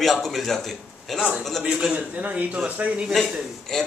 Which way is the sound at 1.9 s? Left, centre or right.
Right.